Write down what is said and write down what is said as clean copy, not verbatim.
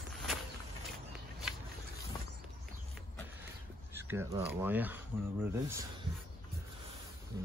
Just get that wire, wherever it is.